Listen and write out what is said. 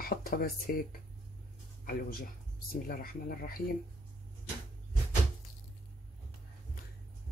احطها بس هيك على الوجه. بسم الله الرحمن الرحيم.